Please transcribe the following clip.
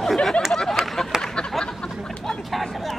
क्या कर रहा?